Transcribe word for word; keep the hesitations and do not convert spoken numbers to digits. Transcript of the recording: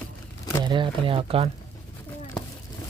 เดี๋ยวเด้อเอาตัวนี้ออกก่อน